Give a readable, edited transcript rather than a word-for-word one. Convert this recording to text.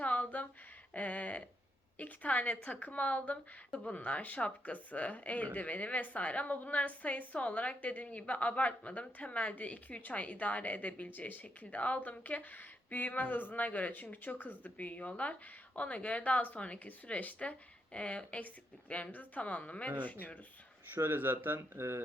Aldım. İki tane takım aldım. Bunlar şapkası, eldiveni vesaire. Ama bunların sayısı olarak dediğim gibi abartmadım. Temelde 2-3 ay idare edebileceği şekilde aldım ki büyüme hızına göre, çünkü çok hızlı büyüyorlar. Ona göre daha sonraki süreçte eksikliklerimizi tamamlamayı düşünüyoruz. Şöyle zaten.